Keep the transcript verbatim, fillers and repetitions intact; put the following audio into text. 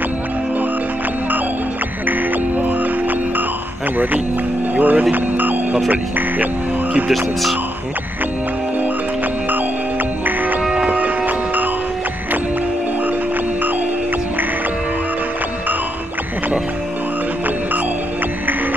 I'm ready. You are ready? Not ready. Yeah. Keep distance. Hmm? Uh-huh.